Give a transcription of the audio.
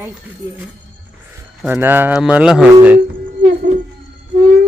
અને આમાં લહણ છે.